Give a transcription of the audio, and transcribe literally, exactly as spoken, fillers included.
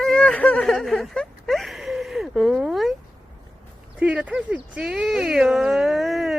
오이. 두희가 탈 수 있지. 어이.